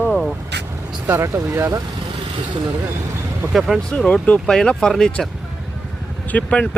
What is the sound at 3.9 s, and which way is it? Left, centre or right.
Speech, centre.